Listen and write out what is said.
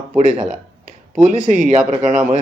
पुढे झाला. पोलीसही या प्रकरणामुळे.